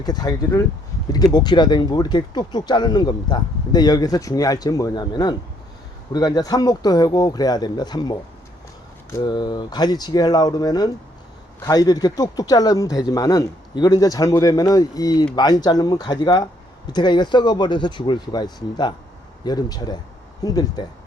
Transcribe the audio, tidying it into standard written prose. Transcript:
이렇게 달기를 이렇게 목기라 된 부분 이렇게 뚝뚝 자르는 겁니다. 근데 여기서 중요할 점은 뭐냐면은 우리가 이제 삽목도 하고 그래야 됩니다. 삽목. 가지치기 하려고 그러면은 가위를 이렇게 뚝뚝 자르면 되지만은 이걸 이제 잘못하면은 이 많이 자르면 가지가 밑에가 이거 썩어버려서 죽을 수가 있습니다. 여름철에 힘들 때.